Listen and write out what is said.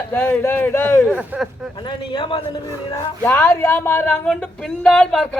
டேய் டேய் டேய். அண்ணா, நீ ஏமாந்து நிற்கிறீங்களா? யார் ஏமாறுறாங்கன்னு பின்னால் பார்க்க.